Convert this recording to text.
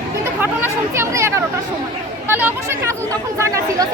কিন্তু ঘটনা শুনছি আমরা 11টার সময়। তাহলে অবশ্যই কাজল তখন জায়গা ছিল।